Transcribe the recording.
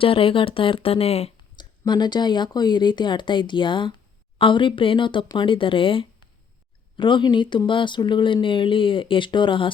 ರೇಗಾಡ್ತಾ ಇರ್ತಾನೆ. ಮನೋಜ, ಯಾಕೋ ಈ ರೀತಿ ಆಡ್ತಾ ಇದೀಯಾ? ಅವರಿಬ್ಬರೇನೋ ತಪ್ಪು ಮಾಡಿದ್ದಾರೆ. ರೋಹಿಣಿ ತುಂಬ ಸುಳ್ಳುಗಳನ್ನು ಹೇಳಿ ಎಷ್ಟೋ ರಹಸ್ಯ.